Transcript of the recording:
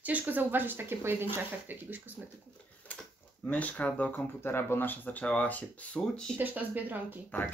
Ciężko zauważyć takie pojedyncze efekty jakiegoś kosmetyku. Myszka do komputera, bo nasza zaczęła się psuć. I też ta z Biedronki. Tak.